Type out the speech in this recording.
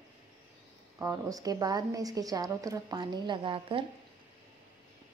और उसके बाद में इसके चारों तरफ पानी लगाकर।